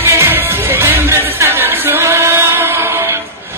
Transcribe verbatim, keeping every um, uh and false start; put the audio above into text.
Settembre d'esta cançó.